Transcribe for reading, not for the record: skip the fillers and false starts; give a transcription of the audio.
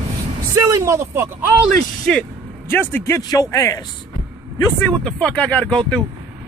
Silly motherfucker. All this shit just to get your ass. You see what the fuck I gotta go through?